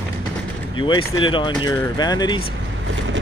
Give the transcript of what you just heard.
You wasted it on your vanities.